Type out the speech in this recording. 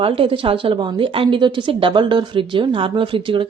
Quality అయితే చాలా చాలా బాగుంది. అండ్ ఇది వచ్చేసి double door fridge, normal fridge కూడా.